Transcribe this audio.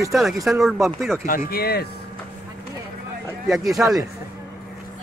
Aquí están los vampiros, aquí sí. Aquí es. Y aquí sale.